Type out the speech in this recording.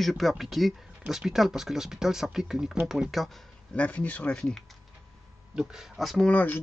Je peux appliquer l'Hospital, parce que l'Hospital s'applique uniquement pour les cas l'infini sur l'infini. Donc à ce moment-là, je